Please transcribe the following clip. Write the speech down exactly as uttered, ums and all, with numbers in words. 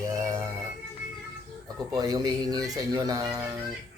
Kaya ako po ay humihingi sa inyo ng